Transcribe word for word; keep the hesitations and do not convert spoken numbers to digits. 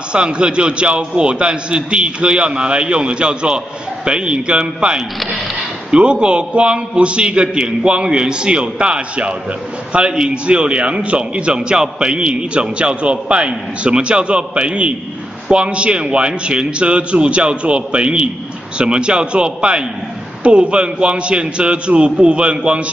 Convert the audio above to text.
上课就教过，但是地科要拿来用的叫做本影跟半影。如果光不是一个点光源，是有大小的，它的影子有两种，一种叫本影，一种叫做半影。什么叫做本影？光线完全遮住叫做本影。什么叫做半影？部分光线遮住，部分光线。